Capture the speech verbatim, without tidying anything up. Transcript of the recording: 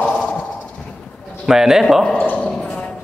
មែនទេបង?